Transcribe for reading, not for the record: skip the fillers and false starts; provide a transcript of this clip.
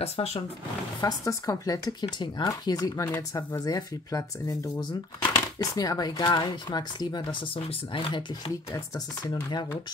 Das war schon fast das komplette Kitting ab. Hier sieht man jetzt, haben wir sehr viel Platz in den Dosen. Ist mir aber egal. Ich mag es lieber, dass es so ein bisschen einheitlich liegt, als dass es hin und her rutscht.